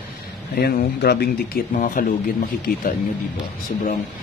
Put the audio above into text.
Ayan oh, grabing dikit mga kalugit, makikita nyo, di ba? Sobrang